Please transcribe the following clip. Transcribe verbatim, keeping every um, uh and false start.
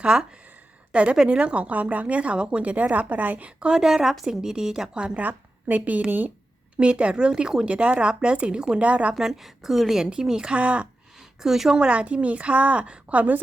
คะ แต่ถ้าเป็นในเรื่องของความรักเนี่ยถามว่าคุณจะได้รับอะไร ก็ได้รับสิ่งดีๆ จากความรักในปีนี้ มีแต่เรื่องที่คุณจะได้รับและสิ่งที่คุณได้รับนั้น คือเหรียญที่มีค่า คือช่วงเวลาที่มีค่าความรู้สึก